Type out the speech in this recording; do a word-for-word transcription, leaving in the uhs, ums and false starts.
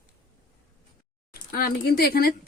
আর আমি কিন্তু এখানে।